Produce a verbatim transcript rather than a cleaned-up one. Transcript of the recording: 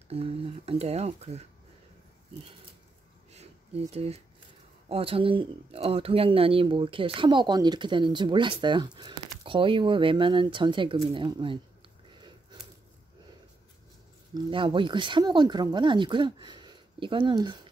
음, 안 돼요. 그 얘들 어 저는 어, 동양란이 뭐 이렇게 삼억 원 이렇게 되는지 몰랐어요. 거의 뭐 웬만한 전세금이네요. 음, 내가 뭐 이거 삼억 원 그런 건 아니고요. 이거는.